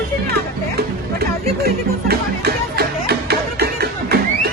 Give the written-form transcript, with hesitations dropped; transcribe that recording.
ಖುಷಿನೇ ಆಗುತ್ತೆ. ಬಟ್ ಅಲ್ಲಿಗೂ ಇಲ್ಲಿಗೂ ಸ್ವಲ್ಪ ವ್ಯತ್ಯಾಸ ಇದೆ. ಅದ್ರ ಬಗ್ಗೆ ನಿಮ್ಮ ಅಭಿಪ್ರಾಯ?